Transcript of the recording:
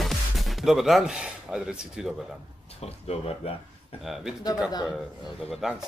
Dobar dan, ajde reci ti dobar dan. Dobar dan. Vidite kako je, evo, dobar dan.